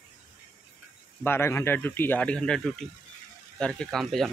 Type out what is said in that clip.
12 घंटा ड्यूटी, 8 घंटा ड्यूटी करके काम पे जाना।